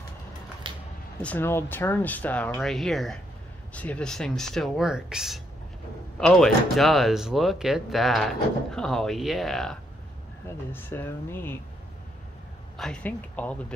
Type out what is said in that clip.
It's an old turnstile right here. See if this thing still works. Oh, it does. Look at that. Oh, yeah. That is so neat. I think all the